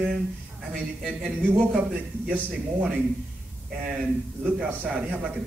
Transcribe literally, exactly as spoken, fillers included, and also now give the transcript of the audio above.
I mean, and, and we woke up yesterday morning and looked outside. They have like a